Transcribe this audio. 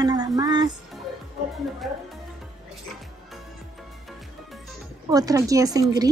Nada más. Otra Guess en gris.